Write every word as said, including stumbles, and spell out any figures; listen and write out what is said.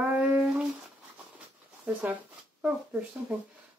There's no, oh, there's something.